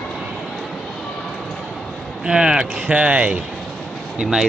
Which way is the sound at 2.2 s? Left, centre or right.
Centre.